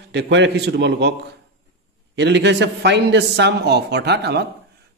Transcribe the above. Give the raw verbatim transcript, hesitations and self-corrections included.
দেখুৱাই ৰাখিছোঁ তোমালোকক। ইয়াতে লিখা হৈছে find the sum of, অৰ্থাৎ আমাক।